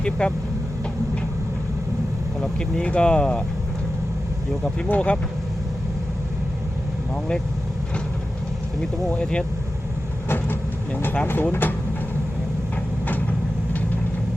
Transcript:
คลิปครับ สำหรับคลิปนี้ก็ อยู่กับพี่โม่ครับ น้องเล็ก สมิโตโม SH 130